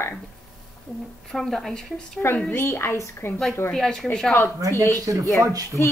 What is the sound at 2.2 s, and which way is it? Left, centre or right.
A woman's voice, left.